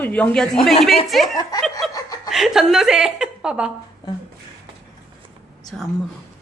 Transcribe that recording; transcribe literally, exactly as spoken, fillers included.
연기하지. 입에 입에 있지? 전노세 봐봐. 저 안 먹어.